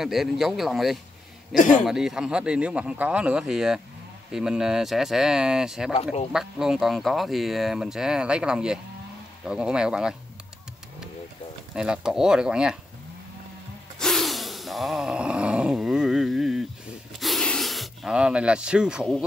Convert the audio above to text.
Để giấu cái lồng này đi. Nếu mà đi thăm hết đi, nếu mà không có nữa thì mình sẽ bắt luôn, còn có thì mình sẽ lấy cái lồng về. Rồi con hổ mèo các bạn ơi. Này là cổ rồi đấy các bạn nha. Đó. Đó, này là sư phụ của.